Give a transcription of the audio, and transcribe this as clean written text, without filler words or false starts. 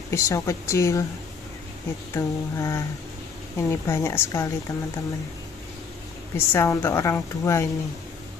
Pisau kecil itu. Nah, ini banyak sekali teman-teman, bisa untuk orang dua ini.